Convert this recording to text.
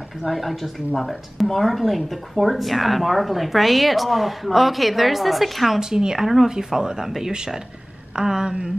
Because I just love it. Marbling, the quartz and the marbling. Right? Oh my Okay, there's this account you need. I don't know if you follow them, but you should.